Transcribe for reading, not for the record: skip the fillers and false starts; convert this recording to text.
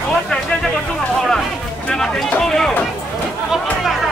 我整天这个钟头来，两个点抽。